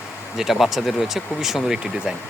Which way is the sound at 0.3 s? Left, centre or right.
Centre.